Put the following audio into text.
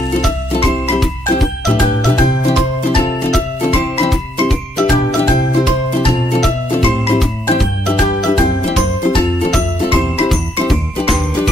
(no speech)